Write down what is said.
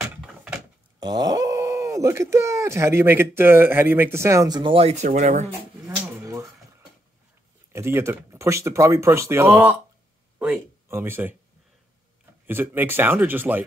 Oh, look at that. How do you make it? How do you make the sounds and the lights or whatever? No. I think you have to probably push the other one. Wait. Let me see. Is it make sound or just light?